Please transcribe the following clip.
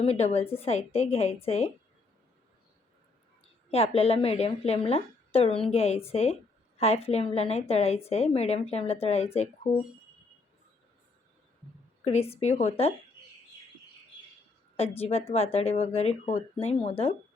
तुम्ही डबलचं साहित्य घ्यायचं आहे. हे आपल्याला मीडियम फ्लेमला तळून घ्यायचं आहे, हाय फ्लेमला नाही तळायचं आहे, मीडियम फ्लेमला तळायचं आहे. खूप क्रिस्पी होतात, अजिबात वातडे वगैरे होत नाही मोदक.